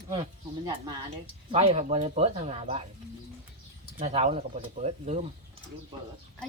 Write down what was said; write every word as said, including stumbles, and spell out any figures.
ของมันหยัดมาเด้ ไฟครับบ่ได้เปิดทางหน้าบ้าน ในเช้าน่ะก็บ่ได้เปิดลืม ลืมเปิด